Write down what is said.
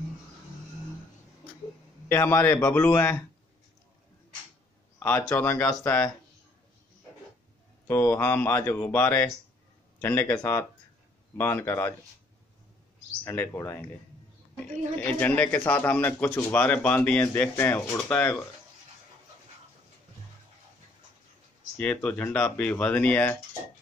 ये हमारे बबलू हैं। आज 14 अगस्त है, तो हम आज गुब्बारे झंडे के साथ बांध कर आज झंडे को उड़ाएंगे। ये झंडे के साथ हमने कुछ गुब्बारे बांध दिए हैं, देखते हैं उड़ता है। ये तो झंडा भी वजनी है।